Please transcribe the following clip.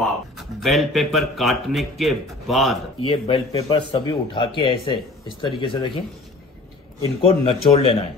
Bell pepper काटने के बाद ये बेल पेपर सभी उठा के ऐसे इस तरीके से देखिए इनको निचोड़ लेना है।